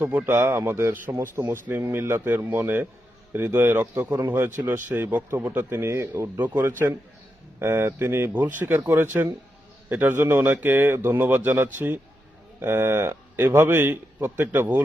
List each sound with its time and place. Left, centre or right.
0.0 s a man's voice: right
1.5 s a man's voice: right
6.4 s a man's voice: right